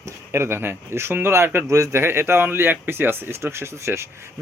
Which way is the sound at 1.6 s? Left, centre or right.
Right.